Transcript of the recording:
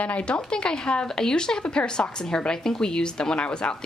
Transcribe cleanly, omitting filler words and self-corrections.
And I don't think I have, I usually have a pair of socks in here, but I think we used them when I was out the